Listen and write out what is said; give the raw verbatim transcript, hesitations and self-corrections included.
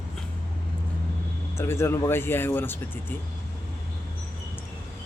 तर मित्रांनो बघा, ही आहे वनस्पती ती.